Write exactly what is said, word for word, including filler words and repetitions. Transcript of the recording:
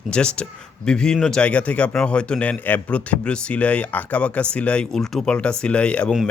Just বিভিন্ন জায়গা থেকে আপনারা হয়তো নেন এবড়ো থেবড়ো সেলাই, আঁকাবাঁকা সেলাই, উল্টো পাল্টা সেলাই এবং।